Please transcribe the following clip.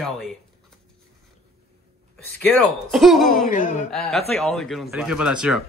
Jelly. Skittles. Ooh. That's like all the good ones. How do you feel about that syrup?